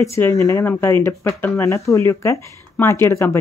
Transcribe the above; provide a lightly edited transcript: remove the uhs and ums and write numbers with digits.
വെച്ച് കഴിഞ്ഞിട്ടുണ്ടെങ്കിൽ നമുക്ക് അതിന്റെ പെട്ടെന്ന് തന്നെ തൊലിയൊക്കെ മാറ്റിയെടുക്കാൻ പറ്റും.